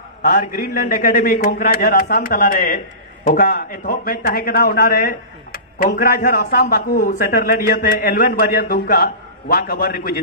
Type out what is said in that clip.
और Greenland academy कोंकराझर Assam तलारे ओका एतहब match तहे कना ओनारे कोंकराझर आसाम बाकू सेटर लेन इयते 11 वरियर दुमका वाक ओवर रे।